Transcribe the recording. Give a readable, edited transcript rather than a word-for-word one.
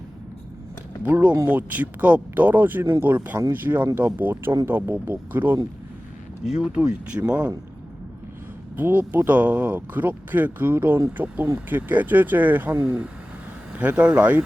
물론 뭐 집값 떨어지는 걸 방지한다 뭐 어쩐다 뭐 그런 이유도 있지만 무엇보다 그렇게 그런 조금 이렇게 깨재재한 배달.